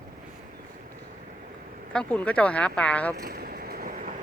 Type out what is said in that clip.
ทั้งปุ่นก็จะหาปลาครับ